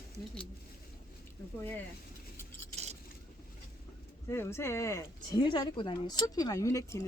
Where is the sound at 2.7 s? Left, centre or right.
Right.